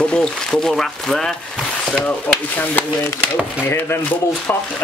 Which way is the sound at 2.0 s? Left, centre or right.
Left.